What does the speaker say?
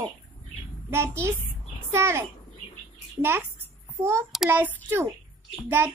That is 7. Next, 4 plus 2, that